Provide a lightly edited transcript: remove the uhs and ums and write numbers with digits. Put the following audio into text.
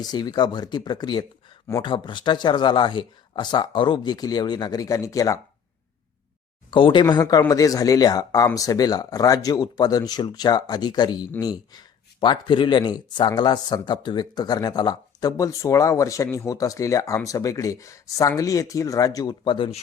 सेविका भरती प्रक्रियेत मोठा भ्रष्टाचार झाला आहे, असा आरोप देखील यावेळी नागरिकांनी केला. कवठे महांकाळमध्ये झालेल्या आमसभेला राज्य उत्पादन शुल्कच्या अधिकाऱ्यांनी पाठ फिरवल्याने चांगला संताप व्यक्त करण्यात आला. तब्बल 16 वर्षांनी होत असलेल्या आमसभेकडे सांगली येथील राज्य उत्पादन.